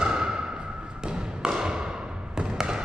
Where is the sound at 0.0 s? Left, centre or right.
Right.